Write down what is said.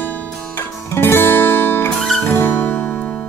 (no speech)